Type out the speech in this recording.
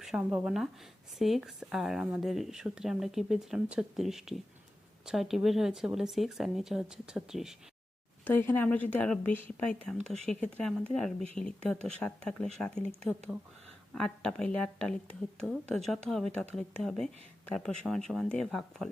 সম্ভাবনা 6, আর আমাদের সূত্রে আমরা কি পেয়েছিলাম 36টি, 6টি বের হয়েছে বলে 6, আর নিচে হচ্ছে 36। তো এখানে আমরা যদি আরও বেশি পাইতাম তো সেক্ষেত্রে আমাদের আরও বেশি লিখতে হতো, 7 থাকলে 7ই লিখতে হতো, 8টা পাইলে 8টা লিখতে হতো। তো যত হবে তত লিখতে হবে, তারপর সমান সমান দিয়ে ভাগফল।